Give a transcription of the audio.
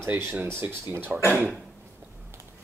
In 1613.